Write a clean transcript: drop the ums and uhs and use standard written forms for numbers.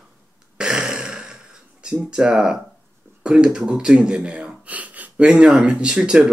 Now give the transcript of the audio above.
진짜 그러니까 더 걱정이 되네요. 왜냐하면 실제로.